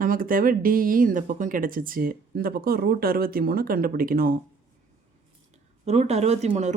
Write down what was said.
நமக்கு தேவை டிஇ இந்த பக்கம் கிடச்சிச்சு. இந்த பக்கம் ரூட் 63 கண்டுபிடிக்கணும். ரூட் 63.